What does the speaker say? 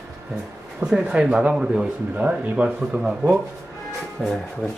예, 포세린 타일 마감으로 되어 있습니다. 일괄 소등하고, 예,